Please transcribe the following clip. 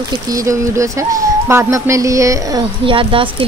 क्योंकि ये जो वीडियोस है बाद में अपने लिए याददाश्त के।